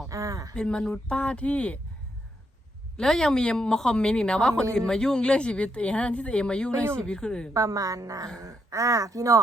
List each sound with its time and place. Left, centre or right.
0.1 s a sound: right
0.5 s speech: centre
3.0 s speech: centre
7.5 s speech: right